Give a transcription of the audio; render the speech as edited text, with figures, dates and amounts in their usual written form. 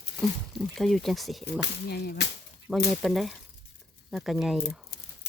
เขาอยู่จังสิเห็นบ่ ใหญ่ปะ บ่ใหญ่ปานใดแล้วก็ใหญ่อยู่